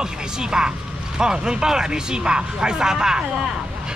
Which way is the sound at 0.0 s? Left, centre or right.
Centre.